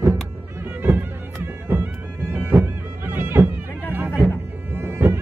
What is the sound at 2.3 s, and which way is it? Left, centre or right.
Bagpipes, right.